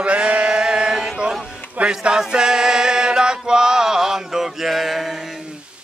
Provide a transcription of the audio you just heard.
Questa sera quando vien.